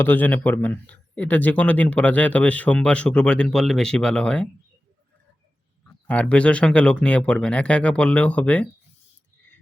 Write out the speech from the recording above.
কতজনে পড়বেন? এটা যে কোনো দিন পড়া যায়, তবে সোমবার শুক্রবার দিন পড়লে বেশি ভালো হয়। আর বেজোড় সংখ্যা লোক নিয়ে পড়বেন, একা একা পড়লেও হবে।